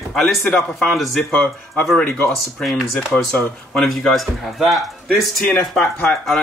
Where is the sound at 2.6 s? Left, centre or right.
Centre.